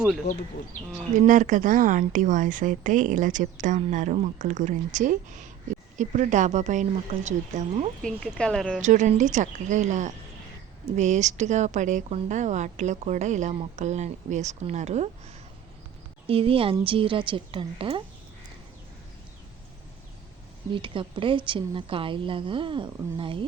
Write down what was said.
గోబీ పూలు. విన్నారు కదా ఆంటీ వాయిస్ అయితే ఇలా చెప్తా ఉన్నారు మొక్కల గురించి. ఇప్పుడు డాబా పైన మొక్కలు చూద్దాము. Pink colour. చూడండి, చక్కగా ఇలా వేస్ట్గా పడేయకుండా వాటిలో కూడా ఇలా మొక్కలను వేసుకున్నారు. ఇది అంజీరా చెట్టు అంట. వీటికప్పుడే చిన్న కాయల్లాగా ఉన్నాయి.